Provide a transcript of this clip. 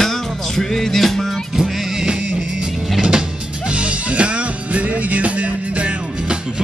I'm trading my plane. I'm laying them down.